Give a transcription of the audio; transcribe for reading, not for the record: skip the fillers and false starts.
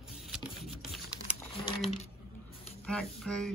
Okay, back page.